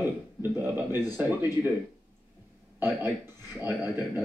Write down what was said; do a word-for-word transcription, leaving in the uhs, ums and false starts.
But, but as I say, What did you do? I, I, I, I don't know.